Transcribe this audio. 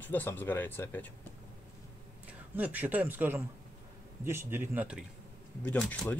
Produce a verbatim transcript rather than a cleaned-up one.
Сюда, сам загорается опять. Ну и посчитаем, скажем, десять делить на три. Введем число.